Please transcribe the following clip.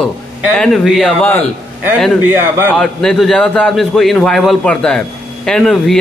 Enviable, enviable. और नहीं तो ज्यादातर आदमी इसको एनविएबल पढ़ता है।